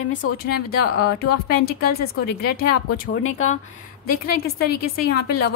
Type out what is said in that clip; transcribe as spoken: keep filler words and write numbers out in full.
में सोच रहे हैं with the two of pentacles. इसको रिग्रेट है आपको छोड़ने का। देख रहे हैं किस तरीके से यहाँ पे लव।